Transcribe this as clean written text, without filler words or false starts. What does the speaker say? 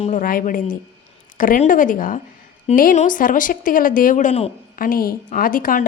రాయబడింది. రెండవదిగా నేను సర్వశక్తిగల దేవుడను అని ఆదికాండం.